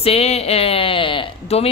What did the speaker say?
Se